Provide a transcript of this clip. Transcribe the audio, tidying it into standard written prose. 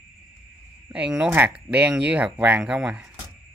Đang nấu hạt đen với hạt vàng không à.